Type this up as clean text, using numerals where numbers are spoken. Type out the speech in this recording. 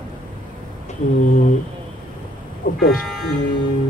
Of course.